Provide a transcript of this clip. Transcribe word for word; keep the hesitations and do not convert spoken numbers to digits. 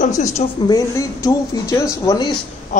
Consists of mainly two features. One is